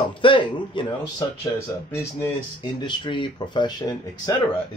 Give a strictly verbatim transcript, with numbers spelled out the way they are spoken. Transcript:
Something, you know, such as a business, industry, profession, et cetera.